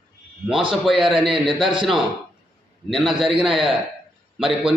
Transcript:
మోసపోయారనే నిదర్శనం నిన్న జరిగిన మరి కొన్ని.